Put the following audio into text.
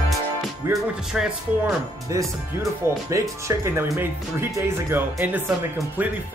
We are going to transform this beautiful baked chicken that we made 3 days ago into something completely